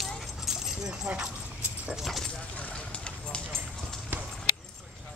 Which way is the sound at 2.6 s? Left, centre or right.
Left.